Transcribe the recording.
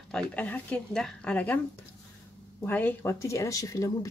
طيب أنا هركن ده على جنب وابتدي انشف الليمون.